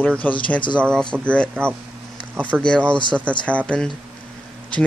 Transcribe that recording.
Because the chances are I'll forget all the stuff that's happened to me.